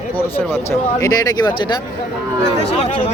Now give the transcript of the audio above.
ক্রসের বাচ্চা। এটা এটা কি বাচ্চা? এটা?